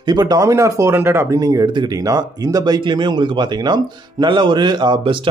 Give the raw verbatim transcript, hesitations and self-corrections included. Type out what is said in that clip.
இப்போ Dominar four hundred அப்படின்னு நீங்கள் எடுத்துக்கிட்டிங்கன்னா இந்த பைக்லையுமே உங்களுக்கு பார்த்தீங்கன்னா நல்ல ஒரு பெஸ்ட்.